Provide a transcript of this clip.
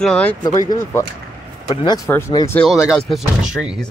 Nobody gives a fuck. But the next person, they'd say, oh, that guy's pissing on the street. He's